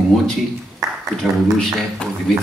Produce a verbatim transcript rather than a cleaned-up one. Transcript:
Μότσι που τραγουδούσε ο Δημήτρης.